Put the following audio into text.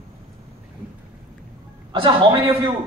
Acha, how many of you